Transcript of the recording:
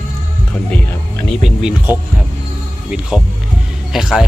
ทนดีครับ อันนี้เป็นวินคกครับ วินคก คล้ายๆ